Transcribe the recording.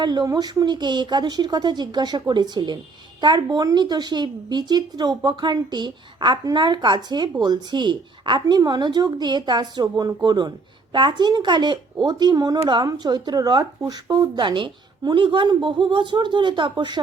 লোমশ মুনিকে এই একাদশীর কথা জিজ্ঞাসা করেছিলেন। তার বর্ণিত সেই বিচিত্র উপাখ্যানটি আপনার কাছে বলছি, আপনি মনোযোগ দিয়ে তা শ্রবণ করুন। প্রাচীনকালে অতি মনোরম চৈত্ররথ পুষ্প উদ্যানে মুনিগণ বহু বছর ধরে তপস্যা।